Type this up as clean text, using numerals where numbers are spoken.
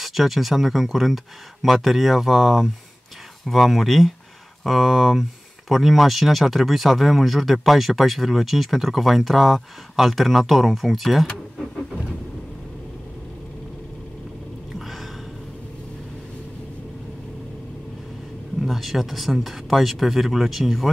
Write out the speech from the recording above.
Ceea ce înseamnă că în curând bateria va muri. Pornim mașina și ar trebui să avem în jur de 14-14,5 pentru că va intra alternatorul în funcție. Da, și iată, sunt 14,5 volți.